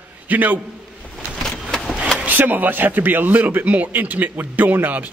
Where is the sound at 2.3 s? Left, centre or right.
Right.